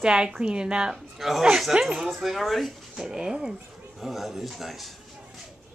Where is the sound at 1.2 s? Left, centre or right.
Centre.